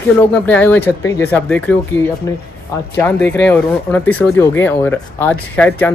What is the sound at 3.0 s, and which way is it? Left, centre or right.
Speech, centre.